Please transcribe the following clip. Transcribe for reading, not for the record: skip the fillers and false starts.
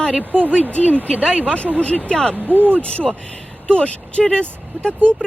Поведінки, да, і вашого життя, будь-що. Тож, через таку